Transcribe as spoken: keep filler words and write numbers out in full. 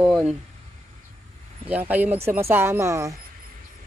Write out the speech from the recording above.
Diyan kayo magsama-sama.